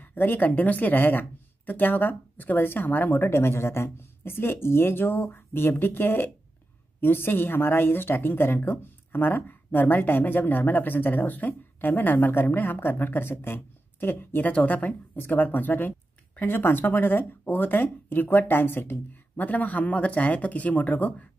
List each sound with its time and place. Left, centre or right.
0.0 s speech: left
3.2 s speech: left